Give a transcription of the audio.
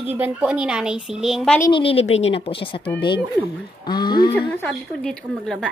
Giban po ni Nanay Siling. Bali, nililibre niyo na po siya sa tubig. Oo naman. Ah. Minsan nga sabi ko, dito ka maglaba.